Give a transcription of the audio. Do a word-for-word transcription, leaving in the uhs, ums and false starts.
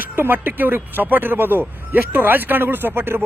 ಎಷ್ಟು ಮಟ್ಟಕ್ಕೆ ಇವ್ರಿಗೆ ಸಪೋರ್ಟ್ ಇರ್ಬೋದು, ಎಷ್ಟು ರಾಜಕಾರಣಿಗಳು ಸಪೋರ್ಟ್ ಇರ್ಬೋದು.